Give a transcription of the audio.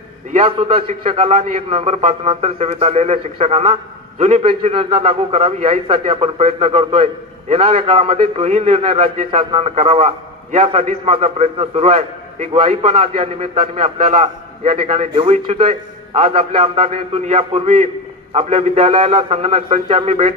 या सुद्धा शिक्षकाला आणि 1 नोव्हेंबर 5 नंतर सेवेत आलेल्या शिक्षकांना जुनी पेन्शन योजना लागू करावी याहीसाठी आपण प्रयत्न करतोय. येणाऱ्या काळामध्ये तोही निर्णय राज्य शासनानं करावा यासाठीच माझा प्रयत्न सुरू आहे. ही ग्वाही पण आज या निमित्ताने मी आपल्याला या ठिकाणी देऊ इच्छितोय. आज आपल्या आमदारनीतून यापूर्वी आपल्या विद्यालयाला संगणक संच आम्ही भेट.